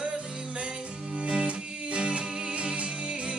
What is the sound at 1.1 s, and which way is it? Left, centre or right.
Music, right.